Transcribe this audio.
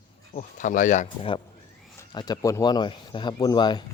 โอ้ทำหลายอย่างนะครับ อาจจะปวดหัวหน่อยนะครับวุ่นวาย